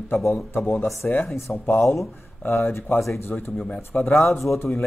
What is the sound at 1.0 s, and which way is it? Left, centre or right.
Speech, left.